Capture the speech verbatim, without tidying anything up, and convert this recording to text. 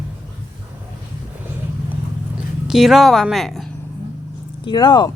กี่รอบอะแม่ กี่รอบ?